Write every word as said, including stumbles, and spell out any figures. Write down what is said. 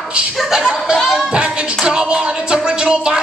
That's a bacon package Jawa in its original vinyl.